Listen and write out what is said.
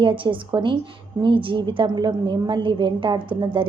చేసుకొని మీ జీవితంలో మిమ్మల్ని వెంటాడుతున్న.